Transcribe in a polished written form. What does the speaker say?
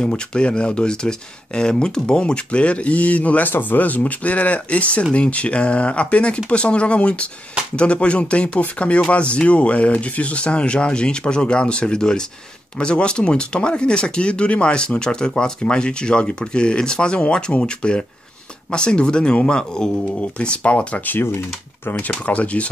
O multiplayer, né, o 2 e 3, é muito bom o multiplayer, e no Last of Us o multiplayer era excelente. A pena é que o pessoal não joga muito, então depois de um tempo fica meio vazio, é difícil se arranjar gente para jogar nos servidores. Mas eu gosto muito. Tomara que nesse aqui dure mais, no Uncharted 4, que mais gente jogue, porque eles fazem um ótimo multiplayer. Mas sem dúvida nenhuma, o principal atrativo, e provavelmente é por causa disso.